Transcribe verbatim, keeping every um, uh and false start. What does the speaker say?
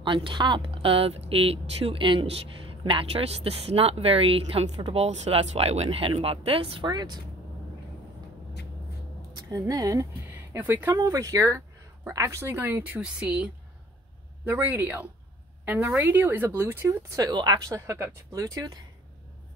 On top of a two inch mattress. This is not very comfortable, so that's why I went ahead and bought this for it. And then if we come over here, we're actually going to see the radio. And the radio is a Bluetooth, so it will actually hook up to Bluetooth.